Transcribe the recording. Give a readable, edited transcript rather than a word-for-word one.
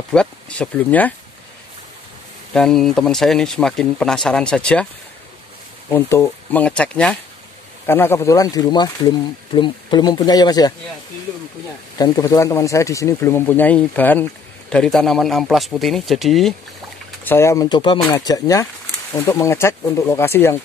Buat sebelumnya, dan teman saya ini semakin penasaran saja untuk mengeceknya karena kebetulan di rumah belum mempunyai ya Mas ya. Ya, belum punya. Dan kebetulan teman saya di sini belum mempunyai bahan dari tanaman amplas putih ini, jadi saya mencoba mengajaknya untuk mengecek untuk lokasi yang